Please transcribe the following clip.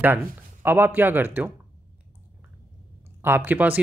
Done. अब आप क्या करते हो, आपके पास ये